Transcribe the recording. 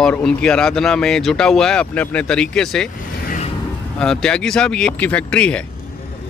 और उनकी आराधना में जुटा हुआ है अपने अपने तरीके से। त्यागी साहब, ये आपकी फैक्ट्री है?